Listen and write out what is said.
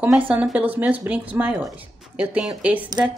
Começando pelos meus brincos maiores. Eu tenho esse daqui.